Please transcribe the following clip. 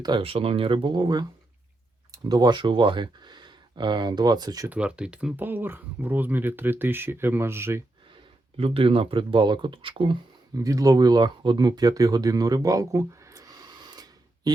Вітаю, шановні риболови. До вашої уваги 24-й Twin Power в розмірі 3000 MSG. Людина придбала катушку, відловила одну 5-годинну рибалку.